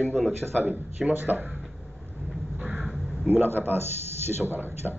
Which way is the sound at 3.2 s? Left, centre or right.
Right.